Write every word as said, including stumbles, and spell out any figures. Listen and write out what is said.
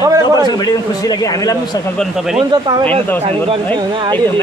तपाईँसँग भेटेको खुसी लाग्यो, हामीलाई पनि सब्सक्राइब गर्नु तपाईँले। हुन्छ, तपाईँलाई हामी तपाईँसँग गर्नु है। अलिअलि।